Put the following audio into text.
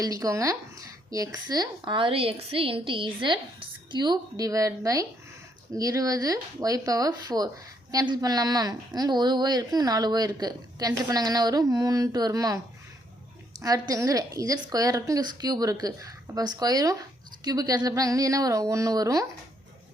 எழுதிக்கோங்க. X ஆறு x into z cube divide by 20 y power four. Cancel பண்ணலாமா? இங்கே ஒரு ஒய் இருக்குது, இங்கே நாலு ஒய் இருக்குது. கேன்சல் பண்ணாங்க என்ன வரும்? மூணுட்டு வருமா? அடுத்து இங்கே இசட் ஸ்கொயர் இருக்குது, இங்கே க்யூப் இருக்குது. அப்போ ஸ்கொயரும் க்யூபு கேன்சல் பண்ணால் இங்கே என்ன வரும்? ஒன்று வரும்.